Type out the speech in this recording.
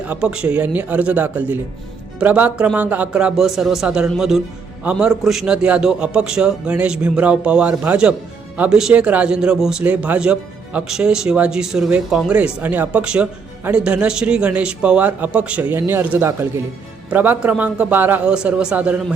अपक्ष यांनी अर्ज दाखल दिले. प्रभाग क्रमांक 11 ब सर्वसाधारणमधून अमर कृष्णत यादव अपक्ष, गणेश भीमराव पवार भाजप, अभिषेक राजेंद्र भोसले भाजप, अक्षय शिवाजी सुर्वे काँग्रेस आणि अपक्ष आणि धनश्री गणेश पवार अपक्ष यांनी अर्ज दाखल केले. प्रभाग क्रमांक 12 अ सर्वसाधारण.